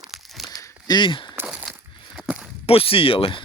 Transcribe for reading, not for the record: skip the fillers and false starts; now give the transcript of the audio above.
І посіяли.